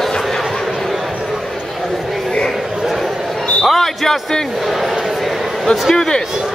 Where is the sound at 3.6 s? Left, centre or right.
Centre.